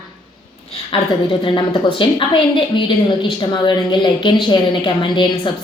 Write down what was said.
അടുത്തത് 22-ാമത്തെ ക്വസ്റ്റ്യൻ. അപ്പോൾ എന്റെ വീഡിയോ നിങ്ങൾക്ക് ഇഷ്ടമാവുകയാണെങ്കിൽ ലൈക്ക് ചെയ്യാനും ഷെയർ ചെയ്യാനും കമൻറ്റ് ചെയ്യാനും.